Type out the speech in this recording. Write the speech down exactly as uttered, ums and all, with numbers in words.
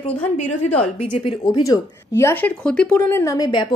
প্রধান বিরোধী দল বিজেপির অভিযোগ, ইয়াসের ক্ষতিপূরণের নামে ব্যাপক।